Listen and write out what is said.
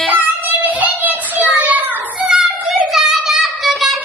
Sahnemize geçiyoruz.